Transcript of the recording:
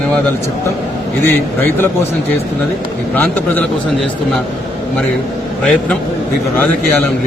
ధన్యవాదాలు చెప్తాం. ఇది రైతుల కోసం చేస్తున్నది, ఈ ప్రాంత ప్రజల కోసం చేస్తున్న మరి ప్రయత్నం. దీంట్లో రాజకీయాలు.